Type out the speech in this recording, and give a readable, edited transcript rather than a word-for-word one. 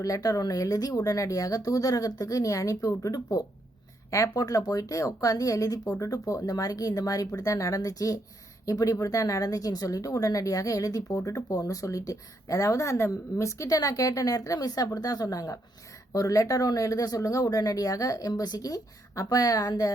Letter ஒன்று எழுதி உடனடியாக தூதரகத்துக்கு நீ அனுப்பி விட்டுட்டு போ. ஏர்போர்ட்டில் போயிட்டு உட்காந்து எழுதி போட்டுட்டு போ. இந்த மாதிரி இப்படி தான் நடந்துச்சு, இப்படி இப்படி தான் நடந்துச்சுன்னு சொல்லிட்டு உடனடியாக எழுதி போட்டுட்டு போன்னு சொல்லிட்டு, அதாவது அந்த மிஸ்கிட்ட நான் கேட்ட நேரத்தில் மிஸ் அப்படி தான் சொன்னாங்க. ஒரு லெட்டர் ஒன்று எழுத சொல்லுங்கள் உடனடியாக எம்பசிக்கு. அப்போ அந்த